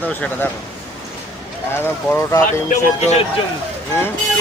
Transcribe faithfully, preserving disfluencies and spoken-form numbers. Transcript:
সেটা দেখো, একদম পরোটা, ডিম সেদ্ধ। হুম।